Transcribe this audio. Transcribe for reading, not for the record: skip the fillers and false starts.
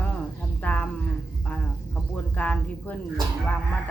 ทำตาม ขบวนการที่เพิ่นวางมาต